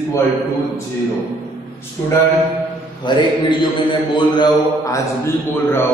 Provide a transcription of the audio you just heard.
Equal to 0. Student, हर एक video में मैं बोल रहा हूँ, आज भी बोल रहा हूँ।